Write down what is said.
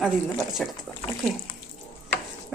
അതിൽ നിന്ന് പറിച്ചെടുത്തത്. ഓക്കെ.